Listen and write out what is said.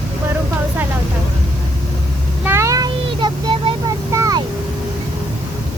वरून पाऊस आला होता. नाही आई, धबधबे भरताय.